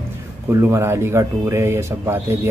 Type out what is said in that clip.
कुल्लू मनाली का टूर है, ये सब बातें।